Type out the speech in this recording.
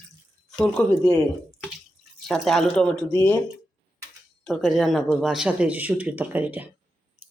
ফুলকপি দিয়ে সাথে আলু টমেটো দিয়ে তরকারি রান্না করবো, আর সাথে এই শুটকির তরকারিটা।